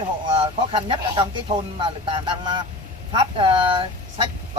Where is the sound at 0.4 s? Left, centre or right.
Centre.